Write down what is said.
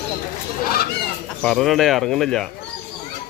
പറഞ്ഞിട്ടേ ഇറങ്ങണില്ല.